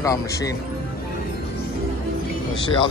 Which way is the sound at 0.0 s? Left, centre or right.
Centre.